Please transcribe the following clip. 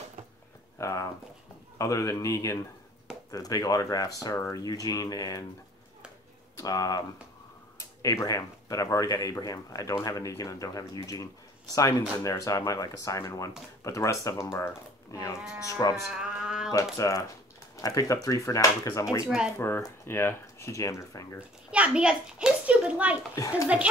Other than Negan, the big autographs are Eugene and Abraham. But I've already got Abraham. I don't have a Negan. I don't have a Eugene. Simon's in there, so I might like a Simon one. But the rest of them are, you know, scrubs. But I picked up 3 for now because I'm waiting for... Yeah, she jammed her finger. Yeah, because his stupid light. Because the